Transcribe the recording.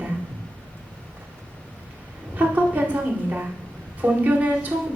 학과 편성입니다. 본교는 총